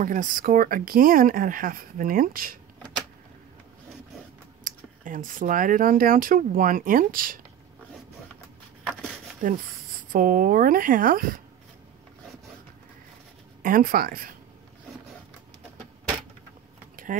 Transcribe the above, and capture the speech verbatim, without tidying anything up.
We're going to score again at a half of an inch and slide it on down to one inch, then four and a half, and five. Okay.